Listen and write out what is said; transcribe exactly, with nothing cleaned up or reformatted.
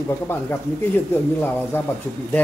Và các bạn gặp những cái hiện tượng như là da bản chụp bị đen.